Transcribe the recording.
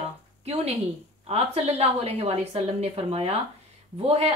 क्यों नहीं? आप सल्लल्लाहु अलैहि वसल्लम ने फरमाया, वो है।